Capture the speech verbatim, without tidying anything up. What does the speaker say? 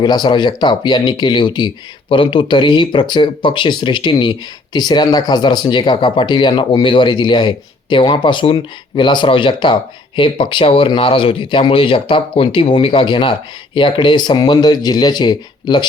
विलासराव जगताप यांनी केली होती. परंतु तरीही पक्ष पक्षश्रेष्ठींनी तिसऱ्यांदा खासदार संजय काका पाटील यांना उमेदवारी दिली आहे. तेव्हापासून विलासराव जगताप हे पक्षावर नाराज होते. त्यामुळे जगताप कोणती भूमिका घेणार याकडे संबंध जिल्ह्याचे लक्ष.